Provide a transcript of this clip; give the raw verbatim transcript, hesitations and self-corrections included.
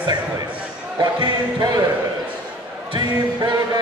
Second place, Joaquin Torres, Team Bolivar.